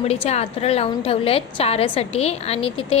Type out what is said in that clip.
कोंबडीचे आथरं लावून ठेवले आहेत चाऱ्यासाठी आणि तिथे.